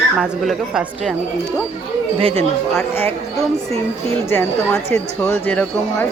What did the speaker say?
মাছগুলোকে ফার্স্টে আমি কিন্তু ভেজে নেব। আর একদম সিম্পল জ্যান্ত মাছের ঝোল যেরকম হয়।